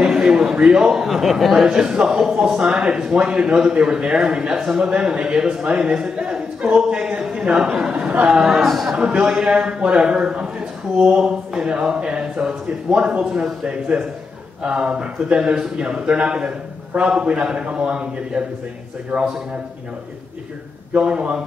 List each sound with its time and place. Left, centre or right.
0.0 s a man's voice: centre
1.7 s a man's voice: centre
6.1 s a sound: right
6.8 s a man's voice: centre
8.5 s speech: centre
8.8 s speech: centre
13.7 s a man's voice: right